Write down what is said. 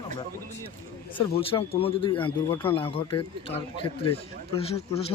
আমরা করছি। স্যার, বলছিলাম কোনো যদি দুর্ঘটনা না ঘটে তার ক্ষেত্রে প্রশাসন।